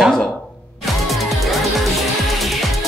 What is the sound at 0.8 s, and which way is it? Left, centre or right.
Music, centre.